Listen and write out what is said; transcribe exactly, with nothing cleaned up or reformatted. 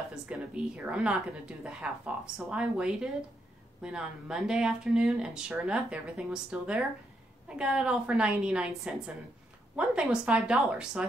Is gonna be here. I'm not gonna do the half off. So I waited, went on Monday afternoon, and sure enough, everything was still there. I got it all for ninety-nine cents, and one thing was five dollars. So I